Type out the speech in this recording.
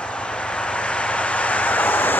(no speech)